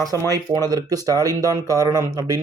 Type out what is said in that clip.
நாசமாய் போனதற்கு ஸ்டாலின் தான் காரணம் அப்படின்னு.